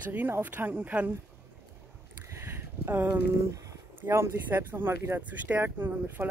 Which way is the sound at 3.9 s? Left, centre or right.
Right.